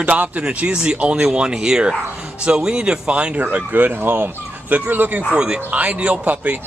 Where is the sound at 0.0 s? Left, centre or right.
Right.